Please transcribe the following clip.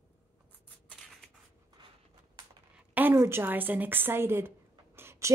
Energized and excited.